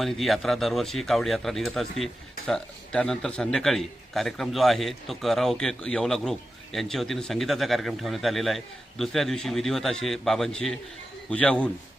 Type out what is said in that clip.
ती यात्रा दरवर्षी कावड यात्रा निघत असते. त्यानंतर संध्याकाळी कार्यक्रम जो आहे तो कराओके येवला ग्रुप यांच्या वतीने संगीताचा कार्यक्रम ठेवण्यात आलेला आहे. दुसऱ्या दिवशी विधिवत असे बाबांची पूजा होऊन.